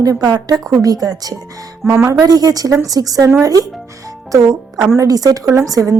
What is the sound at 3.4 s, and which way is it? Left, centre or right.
Speech, right.